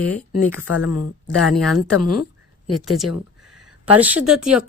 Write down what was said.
నీకు ఫలము, దాని అంతము నిత్యజీవము. పరిశుద్ధత యొక్క.